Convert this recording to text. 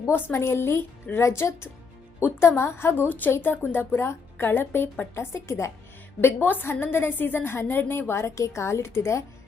Boss ಮನೆಯಲ್ಲಿ ರಜತ್ ಉತ್ತಮ ಹಾಗೂ ಚೈತ್ರಾ ಕುಂದಾಪುರ ಕಳಪೆ ಪಟ್ಟ ಸಿಕ್ಕಿದೆ. ಬಿಗ್ ಬಾಸ್ 11ನೇ ಸೀಸನ್ 12ನೇ ವಾರಕ್ಕೆ ಕಾಲಿಡ್ತಿದೆ.